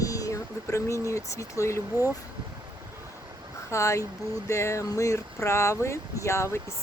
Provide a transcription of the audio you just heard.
Випромінюють світло і любов. Хай буде мир прави, яви і.